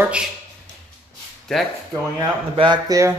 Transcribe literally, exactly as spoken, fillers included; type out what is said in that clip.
Porch, deck going out in the back there.